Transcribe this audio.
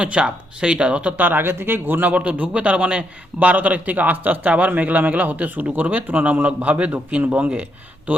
চাপ সেইটা, অর্থাৎ তার আগে থেকেই ঘূর্ণাবর্ত ঢুকবে। তার মানে 12 তারিখ থেকে আস্তে আস্তে আবার মেঘলা মেঘলা হতে শুরু করবে তুলনামূলকভাবে দক্ষিণবঙ্গে। তো।